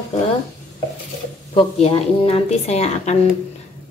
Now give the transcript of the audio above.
Ke box ya. Ini nanti saya akan